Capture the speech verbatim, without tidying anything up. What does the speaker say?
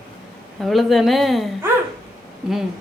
அவ்வளோதானே? ம்.